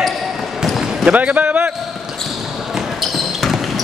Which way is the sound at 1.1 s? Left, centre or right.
Right.